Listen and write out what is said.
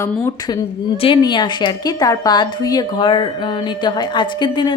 মুঠ যে নিয়ে আসে আর কি, তার পা ধুইয়ে ঘর নিতে হয়। আজকের দিনে।